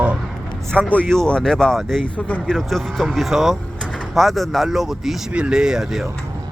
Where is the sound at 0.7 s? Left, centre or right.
Centre.